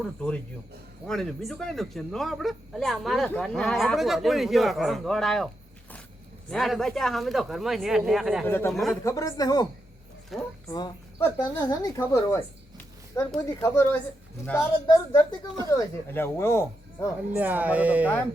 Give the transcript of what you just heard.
ઢોરી ગયું પાણીનું, બીજું કઈ નુકસાન ન આપણે. એટલે અમારા ઘરના આપણે તો કોઈની સેવા કરે. દોડ આવ્યો નેટ બચ્યા, અમે તો ઘરમાં નેટ નીકળ્યા. એટલે તમને તો ખબર જ નહીં હું. હા. પણ તને શેની ખબર હોય? તને કોઈ દી ખબર હોય છે? ના. તારે દરરોજ ધરતી કમ જ હોય છે. એટલે હું હા. અલ્યા અમારે તો કાયમ.